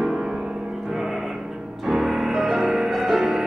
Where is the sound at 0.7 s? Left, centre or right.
Centre.